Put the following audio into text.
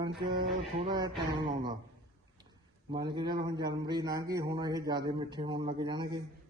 چ تھوڑا جیہا ٹائم لاؤندا۔ من کے چل ہن جنوری لنگھ گئی، ہن ایہہ زیادہ مٹھے ہون لگ جان گے۔